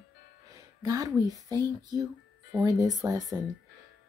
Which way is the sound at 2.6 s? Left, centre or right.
Centre.